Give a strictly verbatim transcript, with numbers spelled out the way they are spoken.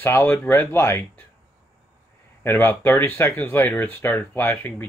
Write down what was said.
Solid red light, and about thirty seconds later it started flashing.